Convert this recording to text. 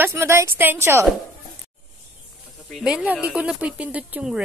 Pas mo daw extension. Ben, lagi ko napipindot yung red.